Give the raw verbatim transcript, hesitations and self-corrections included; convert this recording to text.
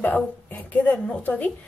بقى كده النقطة دي.